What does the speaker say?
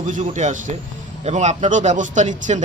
অভিযোগ উঠে আসছে এবং আপনারাও ব্যবস্থা নিচ্ছেন।